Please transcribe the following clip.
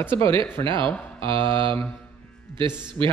That's about it for now. We